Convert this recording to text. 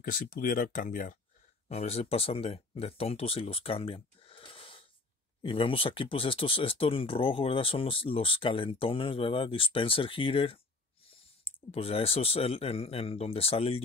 Que sí pudiera cambiar. A veces pasan de tontos y los cambian. Y vemos aquí pues esto en rojo, ¿verdad? Son los calentones, ¿verdad? Dispenser heater. Pues ya eso es en donde sale el